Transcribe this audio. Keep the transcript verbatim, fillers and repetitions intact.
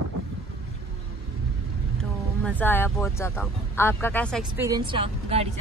तो मज़ा आया बहुत ज़्यादा। आपका कैसा एक्सपीरियंस रहा गाड़ी?